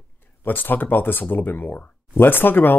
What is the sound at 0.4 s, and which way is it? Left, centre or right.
Speech, left.